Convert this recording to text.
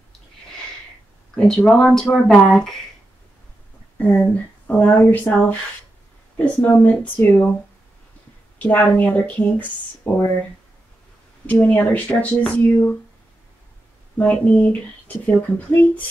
Going to roll onto our back and allow yourself this moment to get out any other kinks or do any other stretches you might need to feel complete.